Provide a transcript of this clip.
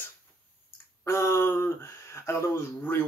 I thought that was really